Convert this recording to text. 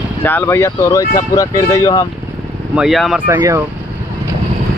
चल भैया तोरो इच्छा पूरा कर दियो हम, मैया हमार संगे हो।